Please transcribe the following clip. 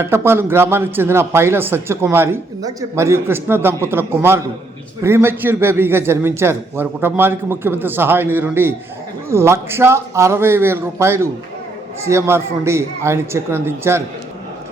మెట్టపాలెం గ్రామానికి చెందిన పైల సత్యకుమారి మరియు కృష్ణ దంపతుల కుమారుడు ప్రీమెచ్యూర్ బేబీగా జన్మించారు. వారి కుటుంబానికి ముఖ్యమంత్రి సహాయ నిధి నుండి 1,60,000 రూపాయలు సీఎంఆర్ఎఫ్ నుండి ఆయన చెక్కును అందించారు.